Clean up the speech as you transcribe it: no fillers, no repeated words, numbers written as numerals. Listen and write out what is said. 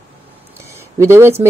You dey wait.